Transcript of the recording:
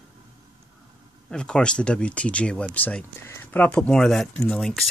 And of course, the WTJ website. But I'll put more of that in the links.